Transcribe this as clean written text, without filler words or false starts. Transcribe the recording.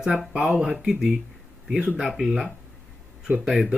पाव भाग किती, हे सुद्धा आपल्याला शोधता येतं.